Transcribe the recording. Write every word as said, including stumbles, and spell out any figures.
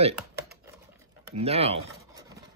Right. Now,